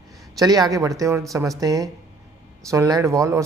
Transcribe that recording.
चलिए आगे बढ़ते हैं और समझते हैं सोलेनॉइड वॉल्व और।